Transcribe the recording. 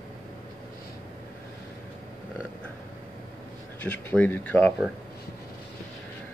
Just plated copper.